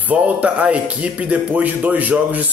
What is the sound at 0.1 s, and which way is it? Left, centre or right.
A man's voice, right.